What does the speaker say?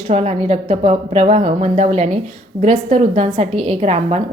आणि रक्तप्रवाह मंदावल्याने ग्रस्त वृद्धांसाठी एक रामबाण.